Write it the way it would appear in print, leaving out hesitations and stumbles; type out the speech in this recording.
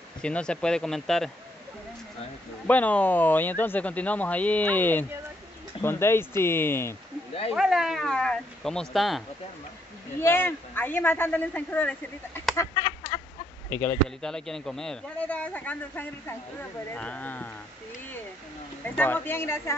Si no se puede comentar. Bueno, y entonces continuamos allí con Daisy. Hola. ¿Cómo está? Bien, ahí matándole un zancudo a la chelita. Y que la chelita la quieren comer. Ya le estaba sacando sangre y zancudo por eso. Ah. Sí. Estamos bien, gracias.